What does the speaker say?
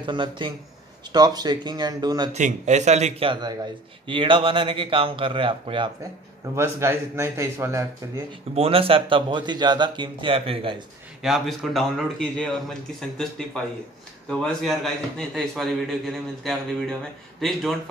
तो nothing, stop shaking and do nothing ऐसा लिख के आता है गाइस। येड़ा बनाने के काम कर रहे हैं आपको यहाँ पे। तो बस गाइस इतना ही था इस वाले ऐप के लिए। बोनस ऐप था, बहुत ही ज़्यादा कीमती ऐप है गाइस। यहाँ आप इसको डाउनलोड कीजिए और मन की संतुष्टि पाइए। तो बस यार गाइस इतना ही था इस वाले वीडियो के लिए। मिलते हैं अगले वीडियो में। Please don't.